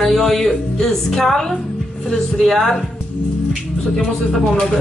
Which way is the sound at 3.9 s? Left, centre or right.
Centre.